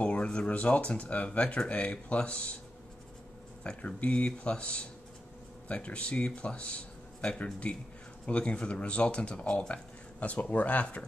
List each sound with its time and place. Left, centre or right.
0.0 s speech: left
3.8 s speech: left